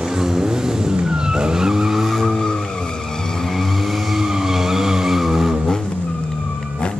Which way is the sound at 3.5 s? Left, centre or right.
Centre.